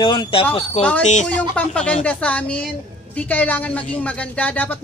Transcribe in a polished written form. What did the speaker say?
Yun, tapos kutis. Bawal po yung pampaganda sa amin. Di kailangan maging maganda. Dapat.